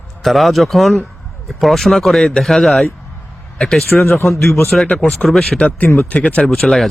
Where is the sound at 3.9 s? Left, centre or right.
Centre.